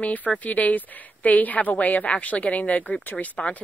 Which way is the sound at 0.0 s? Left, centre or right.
Left.